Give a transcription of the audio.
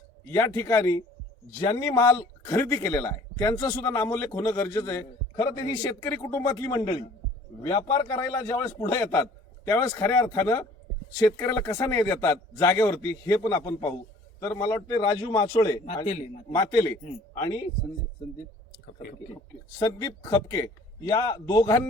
या ठिकाणी ज्यांनी माल खरेदी केलेला आहे त्यांचं सुद्धा नामोल्लेख होणं गरजेचं आहे. खरं तर ही शेतकरी कुटुंबातली मंडळी व्यापार करायला ज्यावेळेस पुढे येतात, त्यावेळेस खऱ्या अर्थानं शेतकऱ्याला कसा न्याय देतात जागेवरती, हे पण आपण पाहू. तर मला वाटते राजू माचोळे मातेले. मातेले आणि संदीप संदीप खपके या दोघांनी.